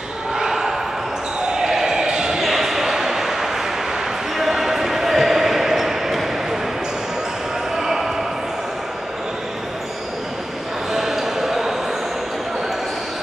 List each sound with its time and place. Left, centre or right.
0.4 s basketball bounce: centre
1.5 s a sound: centre
4.4 s basketball bounce: centre
7.7 s basketball bounce: centre
10.9 s basketball bounce: centre